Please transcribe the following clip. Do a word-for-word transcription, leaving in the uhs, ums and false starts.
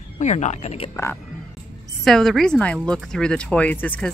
We are not gonna get that. So the reason I look through the toys is 'cause